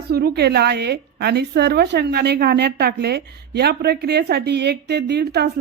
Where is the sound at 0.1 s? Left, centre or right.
Right.